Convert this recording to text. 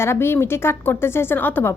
যারা বিএমইটি কাট করতে চাইছেন অথবা